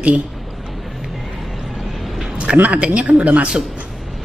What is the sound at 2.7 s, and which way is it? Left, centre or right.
Speech, right.